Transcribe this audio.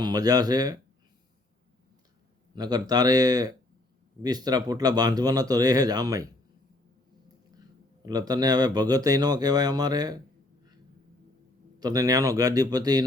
મજા છે, નકર તારે બિસ્તરા પોટલા બાંધવાના તો રહે જ આમાંય. એટલે તને હવે ભગતય ન કહેવાય અમારે, તને ન્યાનો ગાદીપતિ.